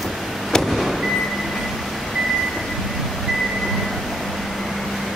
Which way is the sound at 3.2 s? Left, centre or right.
Centre.